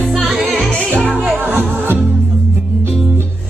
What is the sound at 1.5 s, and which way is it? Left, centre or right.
Music, right.